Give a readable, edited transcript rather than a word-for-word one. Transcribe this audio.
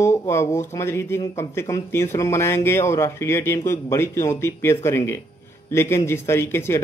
वो समझ रही थी कि हम कम से कम 300 रन बनाएंगे और ऑस्ट्रेलिया टीम को एक बड़ी चुनौती पेश करेंगे, लेकिन जिस तरीके से।